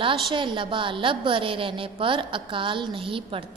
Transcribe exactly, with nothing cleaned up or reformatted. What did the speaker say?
जलाशय लबालब भरे रहने पर अकाल नहीं पड़ता।